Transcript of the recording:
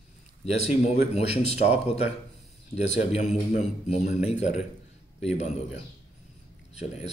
जैसे ही motion stop होता है, जैसे अभी हम मूवमेंट नहीं कर रहे तो ये बंद हो गया। चलें।